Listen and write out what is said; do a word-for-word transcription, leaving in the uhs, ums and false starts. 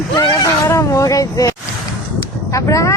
তোমার আম্মু খাইছে। আব্রাহাম।